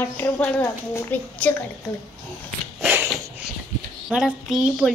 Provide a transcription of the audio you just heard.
Water മുറിച്ച് കിടക്കണം. ഇവിടെ തീ.